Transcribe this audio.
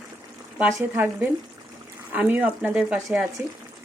পাশে থাকবেন, আমিও আপনাদের পাশে আছি।